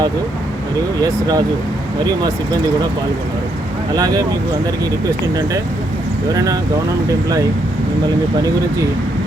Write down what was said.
రాజు మరియు ఎస్ రాజు మరియు మా సిబ్బంది కూడా పాల్గొన్నారు. అలాగే మీకు అందరికీ రిక్వెస్ట్ ఏంటంటే, ఎవరైనా గవర్నమెంట్ ఎంప్లాయీ మిమ్మల్ని మీ పని గురించి